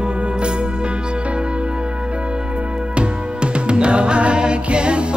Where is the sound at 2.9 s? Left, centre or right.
Right.